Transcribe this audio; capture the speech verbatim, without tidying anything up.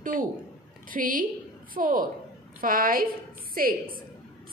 two, three, four, five, six.